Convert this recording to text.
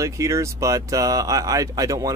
Heaters, but I don't want